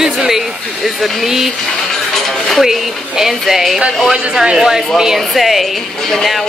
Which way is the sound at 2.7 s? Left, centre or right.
Centre.